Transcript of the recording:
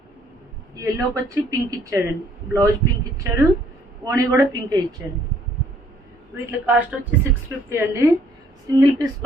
ఎల్లోకి వచ్చి పింక్ ఇచ్చాడండి. బ్లౌజ్ పింక్ ఇచ్చాడు, ఓణి కూడా పింక్ ఇచ్చాడు. వీటి కాస్ట్ వచ్చి 650 అండి. Single piece.